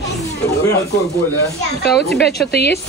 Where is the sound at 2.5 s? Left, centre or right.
Left.